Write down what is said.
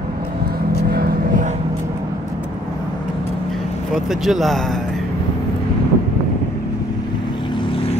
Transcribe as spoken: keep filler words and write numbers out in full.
Fourth of July.